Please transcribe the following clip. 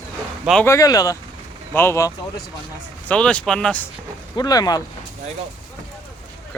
भाव का गेले दादा? भाव भाव? 1450. 1450. कुठला आहे माल?